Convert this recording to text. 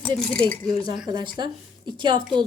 Süremizi bekliyoruz arkadaşlar. 2 hafta oldu.